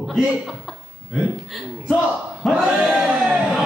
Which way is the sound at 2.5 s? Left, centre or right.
Centre.